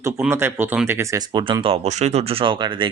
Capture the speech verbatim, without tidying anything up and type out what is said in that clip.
গুরুত্বপূর্ণ, তাই প্রথম থেকে শেষ পর্যন্ত অবশ্যই ধৈর্য সহকারে দেখবেন।